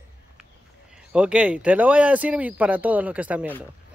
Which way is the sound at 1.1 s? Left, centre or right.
Centre.